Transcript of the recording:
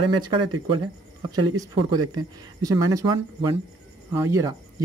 Match कर रहे तो इक्वल है। अब चलिए इस 4 को देखते हैं, इसमें -1 1, हाँ ये रहा।